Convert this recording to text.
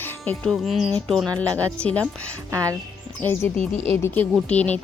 একটু টোনার লাগাচ্ছিলাম। আর এই যে দিদি এদিকে গুটিয়ে নিচ্ছে।